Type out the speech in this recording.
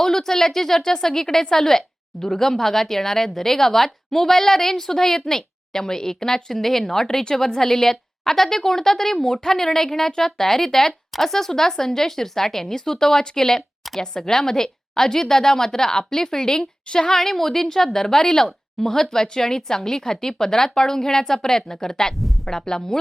पाऊल उचलल्याची चर्चा सगळीकडे चालू आहे. दुर्गम भागात येणाऱ्या दरेगावात मोबाईलला रेंज सुद्धा येत नाही. त्यामुळे एकनाथ शिंदे हे not reachable झालेले आहेत. आता ते कोणता तरी मोठा निर्णय घेण्याच्या तयारीत आहेत, असं सुद्धा संजय शिरसाट यांनी सूतोवाच केलंय. या सगळ्यामध्ये अजितदादा मात्र आपली फिल्डिंग शहा आणि मोदींच्या दरबारी लावून महत्वाची आणि चांगली खाती पदरात पाडून घेण्याचा प्रयत्न करतात. पण आपला मूळ